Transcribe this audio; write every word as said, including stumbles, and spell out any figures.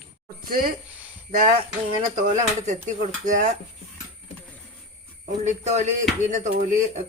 കുറച്ച് ഇതാ ഇങ്ങനെ തോല അങ്ങോട്ട് ചെത്തി കൊടുക്കുക. ഉള്ളിത്തോല്, ഇതിന്റെ തോല്.